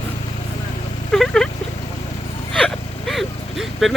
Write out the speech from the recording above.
เป็น